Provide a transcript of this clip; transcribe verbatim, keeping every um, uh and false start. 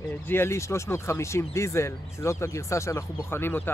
G L E שלוש מאות וחמישים דיזל, שזאת הגרסה שאנחנו בוחנים אותה.